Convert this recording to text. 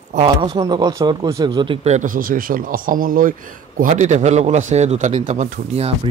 নমস্কাৰ বন্ধুসকল, স্বাগত কৰিছোঁ এক্সটিক পেট এছ'চিয়েশ্যন অসমলৈ। গুৱাহাটীত এভেইলেবল আছে দুটা তিনিটামান ধুনীয়া।